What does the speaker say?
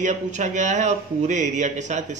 पूछा गया है और पूरे एरिया के साथ।